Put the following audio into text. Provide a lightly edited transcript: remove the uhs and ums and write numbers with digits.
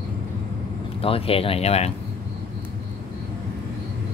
Có cái khe chỗ này nha bạn.